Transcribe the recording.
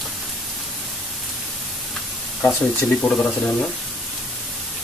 Kashmiri chilli powder थोड़ा सा डालना।